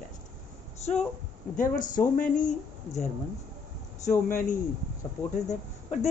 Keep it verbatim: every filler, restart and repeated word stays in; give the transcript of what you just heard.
So there were so many Germans, so many supporters that, but they.